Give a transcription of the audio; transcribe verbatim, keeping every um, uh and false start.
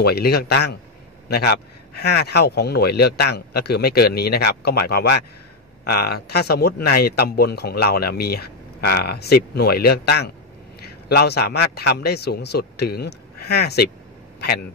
น่วยเลือกตั้ง นะครับห้าเท่าของหน่วยเลือกตั้งก็คือไม่เกินนี้นะครับก็หมายความว่า ถ้าสมมติในตำบลของเราเนี่ยมี สิบหน่วยเลือกตั้ง เราสามารถทำได้สูงสุดถึงห้าสิบแผ่น